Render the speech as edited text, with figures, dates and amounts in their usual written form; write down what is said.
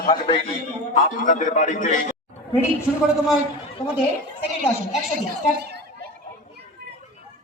থাকবেন আপনাদের বাড়িতে। রেডি, শুরু করো তোমাদের সেকেন্ড আসন, একসাথে স্টার্ট।